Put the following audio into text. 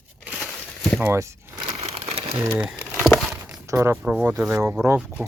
Ось. І вчора проводили обробку.